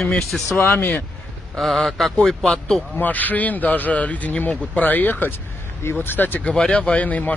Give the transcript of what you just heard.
Вместе с вами, какой поток машин, даже люди не могут проехать. И вот, кстати говоря, военные машины.